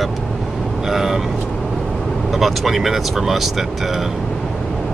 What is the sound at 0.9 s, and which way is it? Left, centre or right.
Speech, centre.